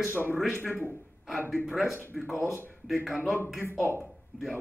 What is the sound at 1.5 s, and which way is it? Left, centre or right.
A man's voice, centre.